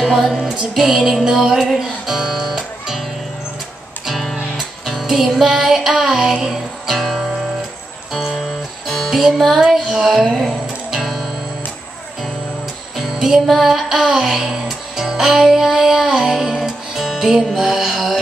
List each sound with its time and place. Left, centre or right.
0.0 s music: centre
0.6 s speech: centre
0.9 s music: centre
1.2 s speech: centre
4.0 s music: centre
10.0 s speech: centre
10.4 s music: centre
12.9 s music: centre
17.6 s speech: centre